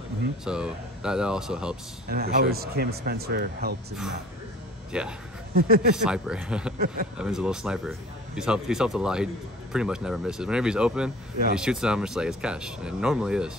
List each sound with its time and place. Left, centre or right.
0.5 s speech: centre
2.0 s speech: right
4.9 s speech: centre
5.5 s speech: right
6.0 s speech: centre